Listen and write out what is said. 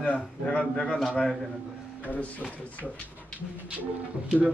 아니야, 내가 나가야 되는데. 알았어, 됐어. 엎드려.